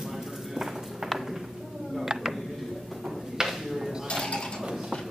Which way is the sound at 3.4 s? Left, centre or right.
Centre.